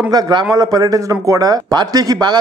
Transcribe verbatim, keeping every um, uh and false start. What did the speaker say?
గా గ్రామాల్లో పర్యటించడం కూడా పార్టీకి బాగా.